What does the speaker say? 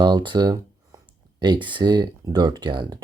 6 eksi 4 geldi.